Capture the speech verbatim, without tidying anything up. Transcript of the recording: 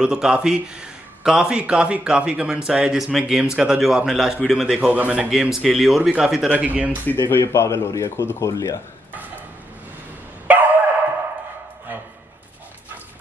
तो काफ़ी काफ़ी काफ़ी काफ़ी कमेंट्स आए जिसमें गेम्स का था, जो आपने लास्ट वीडियो में देखा होगा, मैंने गेम्स खेली और भी काफ़ी तरह की गेम्स थी। देखो ये पागल हो रही है, खुद खोल लिया।